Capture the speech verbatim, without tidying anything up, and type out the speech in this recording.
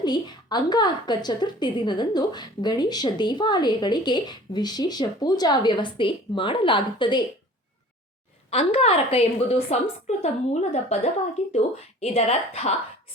ಅಂಗಾರಕ ಚತುರ್ಥಿ ದಿನದಂದು ಗಣೇಶ ದೇವಾಲಯಗಳಿಗೆ ವಿಶೇಷ ಪೂಜಾ ವ್ಯವಸ್ಥೆ ಮಾಡಲಾಗುತ್ತದೆ. ಅಂಗಾರಕ ಎಂಬುದು ಸಂಸ್ಕೃತ ಮೂಲದ ಪದವಾಗಿದ್ದು, ಇದರರ್ಥ.